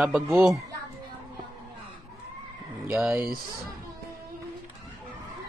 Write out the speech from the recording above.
Bago. Guys.